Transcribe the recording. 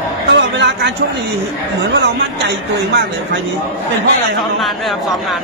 ตลอดเวลาการชกนี่เหมือนว่าเรามั่นใจตัวเองมากเลยไฟต์นี้เป็นเพราะอะไรครับ ซ้อมนานด้วยครับซ้อมนาน